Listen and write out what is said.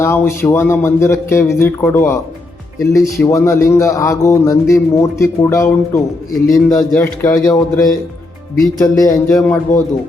ನಾವು ಶಿವನ ಮಂದಿರಕ್ಕೆ ವಿಸಿಟ್ ಕೊಡುವ. ಇಲ್ಲಿ ಶಿವನ ಲಿಂಗ ಹಾಗೂ ನಂದಿ ಮೂರ್ತಿ ಕೂಡ ಉಂಟು. ಇಲ್ಲಿಂದ ಜಸ್ಟ್ ಕೆಳಗೆ ಹೋದ್ರೆ ಬೀಚಲ್ಲಿ ಎಂಜಾಯ್ ಮಾಡ್ಬೋದು.